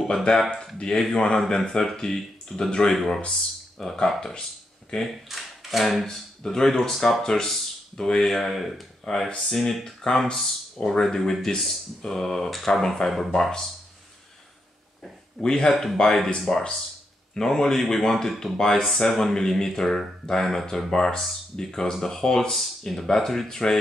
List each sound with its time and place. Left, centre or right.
0.1 s speech: centre
5.0 s speech: centre
15.4 s speech: centre
15.7 s speech: centre